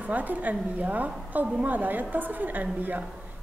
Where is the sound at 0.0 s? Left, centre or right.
Right.